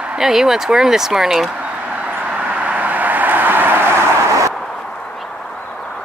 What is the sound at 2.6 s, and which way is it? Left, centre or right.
Vehicle, right.